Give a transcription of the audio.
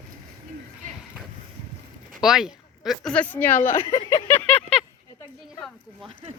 Ой, засняла. Это к деньгам, кума.